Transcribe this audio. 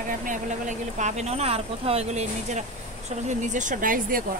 আপনি অ্যাভেলেবেল এগুলো পাবেনও না, আর কোথাও এগুলো নিজেরা সরাসরি নিজস্ব ডাইস দিয়ে করা।